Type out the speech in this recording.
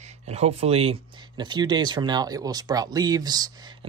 And hopefully in a few days from now, it will sprout leaves.